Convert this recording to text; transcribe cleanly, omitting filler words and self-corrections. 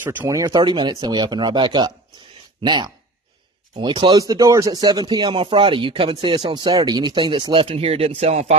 For 20 or 30 minutes, and we open right back up. Now, when we close the doors at 7 p.m. on Friday, you come and see us on Saturday. Anything that's left in here didn't sell on 5.